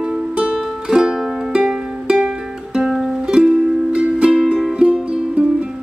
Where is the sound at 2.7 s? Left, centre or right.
Centre.